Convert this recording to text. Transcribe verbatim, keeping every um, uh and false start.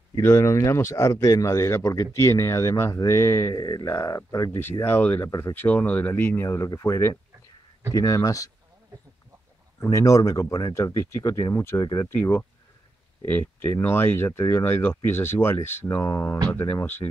Y lo denominamos arte en madera porque tiene, además de la practicidad o de la perfección o de la línea o de lo que fuere, tiene además un enorme componente artístico, tiene mucho de creativo. Este, no hay, ya te digo, no hay dos piezas iguales, no, no tenemos.